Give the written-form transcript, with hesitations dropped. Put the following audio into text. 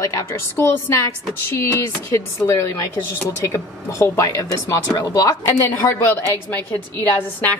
Like after school snacks, the cheese, kids, literally my kids just will take a whole bite of this mozzarella block. And then hard-boiled eggs my kids eat as a snack.